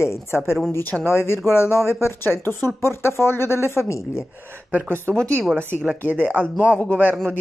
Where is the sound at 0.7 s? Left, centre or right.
Left.